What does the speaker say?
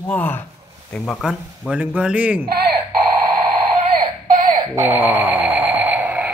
Wah, tembakan baling-baling. Wah.